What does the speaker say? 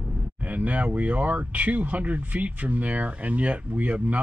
And now we are 200 feet from there, and yet we have not